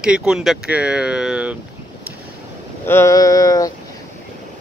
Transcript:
كيكون داك.